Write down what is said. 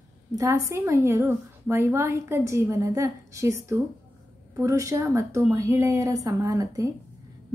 ದಾಸಿಮಯ್ಯರು ವೈವಾಹಿಕ ಜೀವನದ ಶಿಸ್ತು, ಪುರುಷ ಮತ್ತು ಮಹಿಳೆಯರ ಸಮಾನತೆ.